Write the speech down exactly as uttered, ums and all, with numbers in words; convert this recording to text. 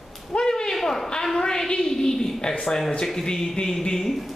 What are you waiting for? I'm ready, D D. Excellent, chickadee, D D.